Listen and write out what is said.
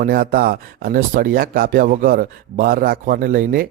બન્યા હતા અને સળિયા કાપ્યા વગર બહાર રાખવાને લઈને.